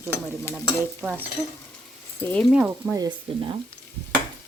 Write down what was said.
మరి మన బ్రేక్ఫాస్ట్ సేమియా ఉప్మా చేస్తున్నా.